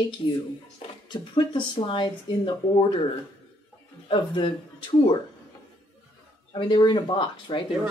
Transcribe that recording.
You to put the slides in the order of the tour? I mean, they were in a box, right? They were